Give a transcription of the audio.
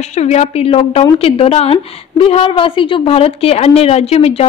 राष्ट्रव्यापी लॉकडाउन के दौरान बिहारवासी जो भारत के अन्य राज्यों में जा